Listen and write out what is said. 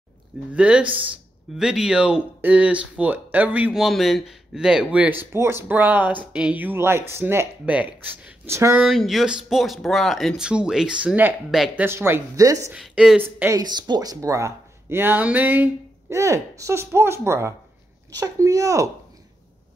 This video is for every woman that wears sports bras and you like snapbacks. Turn your sports bra into a snapback. That's right. This is a sports bra. You know what I mean? Yeah, it's a sports bra. Check me out.